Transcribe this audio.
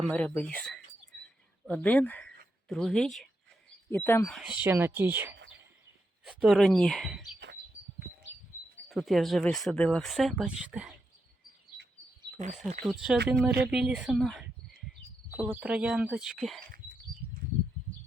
Мирабіліс. Один, другий. І там ще на тій стороні. Тут я вже висадила все, бачите. Ось тут ще один мирабіліс, воно, коло трояндочки.